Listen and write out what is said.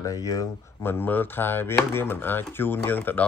ដែលយើងមិនមើលថែវា វាមិនអាចជូនយើងទៅដល់។